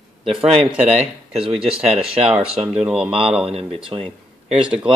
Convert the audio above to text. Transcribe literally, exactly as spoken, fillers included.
The frame today, because we just had a shower, so I'm doing a little modeling in between. Here's the glass.